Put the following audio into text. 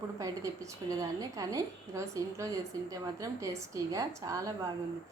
ఇప్పుడు బయట తెప్పించుకునేదాన్ని, కానీ ఈరోజు ఇంట్లో చేసింటే మాత్రం టేస్టీగా చాలా బాగుంది.